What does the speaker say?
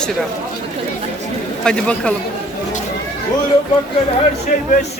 Lira. Hadi bakalım. Buyurun bakın, her şey 5.